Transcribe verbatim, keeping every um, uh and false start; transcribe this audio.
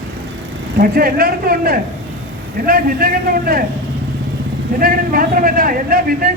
പക്ഷെ എല്ലായിടത്തും ഉണ്ട്, എല്ലാ ജില്ലകളിലും ഉണ്ട്. ജില്ലകളിൽ മാത്രമല്ല, എല്ലാ വില്ലേജ്.